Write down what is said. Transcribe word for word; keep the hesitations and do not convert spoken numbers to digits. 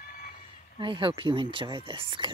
I hope you enjoy this.